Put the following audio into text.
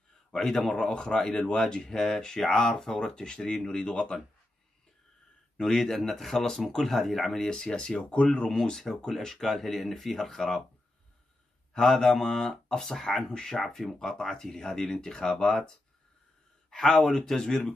أعيد مرة أخرى إلى الواجهة شعار ثورة تشرين: نريد وطن. نريد أن نتخلص من كل هذه العملية السياسية وكل رموزها وكل أشكالها لأن فيها الخراب. هذا ما أفصح عنه الشعب في مقاطعته لهذه الانتخابات. حاولوا التزوير.